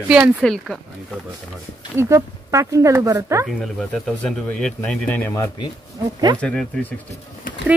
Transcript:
ಪಿಯನ್ silk. ಈ ಥರ ಬರುತ್ತೆ ನೋಡಿ. ಈಗ ಪ್ಯಾಕಿಂಗ್ ಅಲ್ಲೂ ಬರುತ್ತಾ? ಪ್ಯಾಕಿಂಗ್ ನಲ್ಲಿ ಬರುತ್ತೆ. 1899 MRP. Okay. Wholesale rate 360.